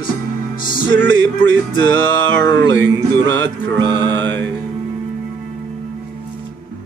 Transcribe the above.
Sleep, pretty darling, do not cry.